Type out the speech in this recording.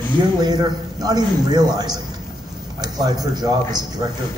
A year later, not even realizing, I applied for a job as a director of